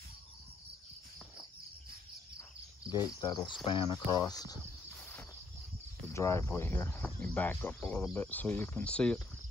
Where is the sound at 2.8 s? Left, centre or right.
Centre.